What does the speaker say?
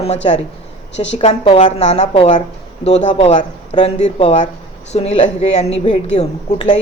कर्मचारी शशिकांत पवार, नाना पवार, दोधा पवार, रणधीर पवार, सुनील अहिरे यांनी भेट घेऊन कुठल्याही.